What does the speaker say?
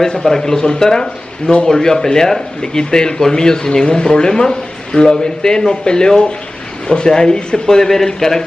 Para que lo soltara, no volvió a pelear, le quité el colmillo sin ningún problema, lo aventé, no peleó. O sea, ahí se puede ver el carácter.